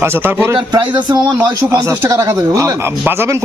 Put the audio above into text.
আচ্ছা, তারপরে? এটার প্রাইস আছে মামা 950 টাকা রাখা যাবে, বুঝলেন? বাজাবেন।